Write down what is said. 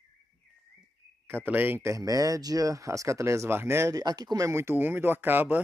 Cattleya intermédia, as Cattleyas Varneri. Aqui, como é muito úmido, acaba